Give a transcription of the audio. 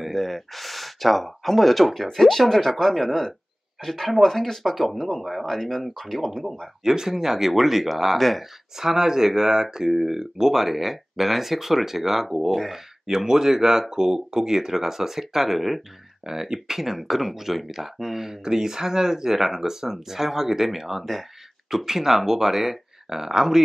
네. 자, 한번 여쭤볼게요. 새치염색을 자꾸 하면은 사실 탈모가 생길 수밖에 없는 건가요? 아니면 관계가 없는 건가요? 염색약의 원리가 네. 산화제가 그 모발에 멜라닌 색소를 제거하고 염모제가 거기에 들어가서 색깔을 입히는 그런 구조입니다. 근데 이 산화제라는 것은 사용하게 되면 두피나 모발에 아무리